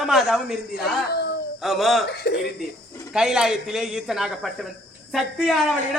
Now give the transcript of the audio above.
மாதாவும் இருந்தீரா? ஆமா. இருந்தீர். கைலாயத்திலே ஈசனாகப்பட்டவன் சக்தியானவளிடம்.